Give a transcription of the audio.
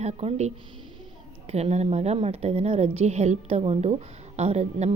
ಹಾಕ್ಕೊಂಡು ನನ್ನ ಮಗ ಮಾಡ್ತಾಯಿದ್ದಾನೆ. ಅವ್ರ ಅಜ್ಜಿ ಹೆಲ್ಪ್ ತಗೊಂಡು ಅವರ ನಮ್ಮ.